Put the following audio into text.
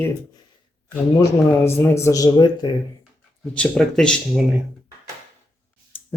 Можна з них заживити, чи практичні вони.